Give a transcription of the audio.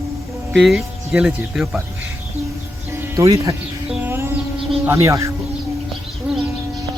পেয়ে গেলে যেতেও পারিস। তৈরি থাকিস, আমি আসবো।